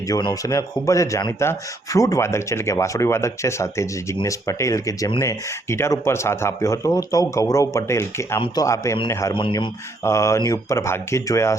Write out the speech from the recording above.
જેઓ નવસારીના ખૂબ જ જાણીતા ફ્લૂટ વાદક છે, એટલે કે વાંસળી વાદક છે. સાથે જ જિગ્નેશ પટેલ કે જેમને ગિટાર ઉપર સાથ આપ્યો હતો. તો ગૌરવ પટેલ કે આમ તો આપે એમને હાર્મોનિયમ ની ઉપર ભાગ્યે જ જોયા.